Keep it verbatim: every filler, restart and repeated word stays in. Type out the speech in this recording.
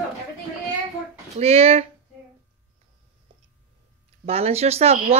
Everything clear? Clear. Balance yourself. One.